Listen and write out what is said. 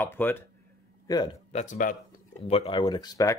Output, good. That's about what I would expect.